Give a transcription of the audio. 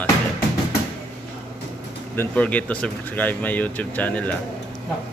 Master. Don't forget to subscribe my YouTube channel, ah.